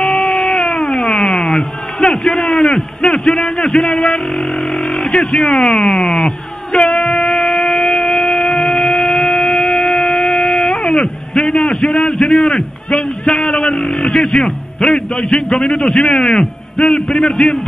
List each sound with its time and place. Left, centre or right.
0.0 s music: centre
4.8 s vehicle: centre
5.1 s a man's voice: centre
6.9 s a sound: centre
11.7 s a man's voice: centre